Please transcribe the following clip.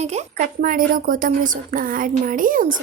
Cut ಮಾಡಿರೋ ಕೊತ್ತಂಬರಿ ಸೊಪ್ಪನ್ನ ಆ್ಯಡ್ ಮಾಡಿ ಒಂದು.